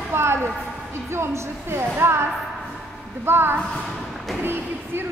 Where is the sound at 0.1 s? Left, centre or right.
Right.